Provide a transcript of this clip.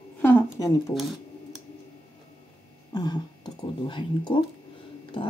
Ага, я не помню. Ага, тако довгенько. Так.